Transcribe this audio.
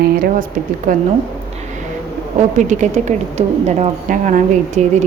നേരെ ഹോസ്പിറ്റലിലേക്ക് വന്നു. OP ടിക്കറ്റൊക്കെ എടുത്തു. ഡോക്ടറെ കാണാൻ വെയിറ്റ് ചെയ്തിരിക്കും.